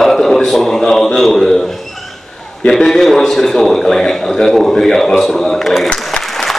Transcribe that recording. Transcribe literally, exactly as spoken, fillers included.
பரத்தை பற்றி சொல்லணும்னா வந்து ஒரு எப்பயுமே உழைச்சிருக்க ஒரு கலைஞன். அதுக்காக ஒரு பெரிய அப்ளாஸ் கொடுங்க அந்த கலைஞன்.